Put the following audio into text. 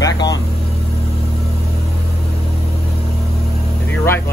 Back on. If you're right.